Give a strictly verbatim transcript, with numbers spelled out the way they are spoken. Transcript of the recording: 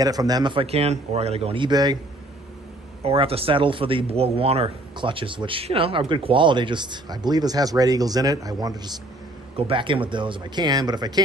Get it from them if I can, or I gotta go on eBay, or I have to settle for the BorgWarner clutches, which, you know, are good quality. Just, I believe this has Red Eagles in it. I want to just go back in with those if I can, but if I can't,